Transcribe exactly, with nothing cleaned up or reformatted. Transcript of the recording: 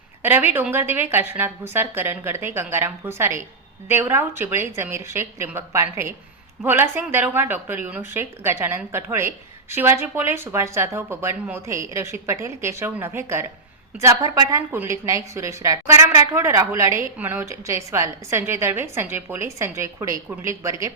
रवी डोंगरदिवे, काशीनाथ भुसार, करण गडदे, गंगाराम भुसारे, देवराव चिबळे, जमीर शेख, त्रिंबक पांढरे, भोलासिंग दरोगा, डॉक्टर युनुस शेख, गजानन कठोळे, शिवाजी पोले, सुभाष जाधव, बबन मोधे, रशीद पटेल, केशव नव्हेकर, जाफर पठाण, कुंडलिक नाईक, सुरेश राठोड, तुकाराम राठोड, राहुल आडे, मनोज जयस्वाल, संजय दळवे, संजय पोले, संजय खुडे, कुंडलिक बर्गे.